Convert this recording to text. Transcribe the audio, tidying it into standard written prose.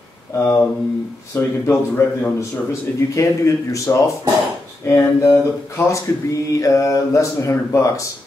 So you can build directly on the surface. And you can do it yourself, and the cost could be less than $100.